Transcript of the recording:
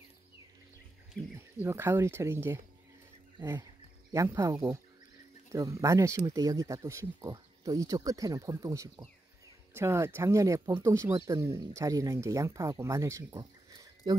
이번 가을철에 이제 양파하고 또 마늘 심을 때 여기다 또 심고, 또 이쪽 끝에는 봄동 심고, 저 작년에 봄동 심었던 자리는 이제 양파하고 마늘 심고, 여기.